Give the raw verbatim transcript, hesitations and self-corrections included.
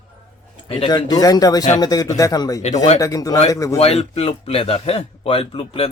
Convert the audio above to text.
এটা কিন্তু ডিজাইনটা ভাই সামনে থেকে একটু দেখান ভাই, ডিজাইনটা কিন্তু না দেখলে বুঝবেন। Oil proof leather, হ্যাঁ, oil proof leather.